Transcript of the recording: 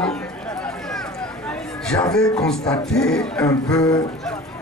J'avais constaté un peu.